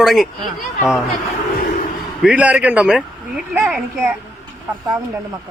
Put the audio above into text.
തുടങ്ങി. വീട്ടിലാരൊക്കെ ഉണ്ടമ്മേ? വീട്ടില് എനിക്ക് ഭർത്താവും രണ്ട് മക്കളും.